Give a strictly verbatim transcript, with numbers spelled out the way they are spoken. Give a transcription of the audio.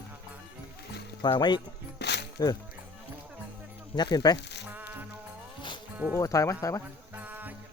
ถอยออกมาอีก เออ ยัดขึ้นไป โอ้โอ้ถอยมาถอยมา